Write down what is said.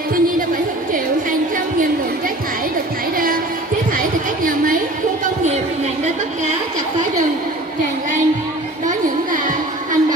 Thiên nhiên đã phải hứng chịu hàng trăm nghìn lượng rác thải được thải ra, khí thải từ các nhà máy, khu công nghiệp, nạn đánh bắt cá, chặt phá rừng, tràn lan. Đó những là hành động.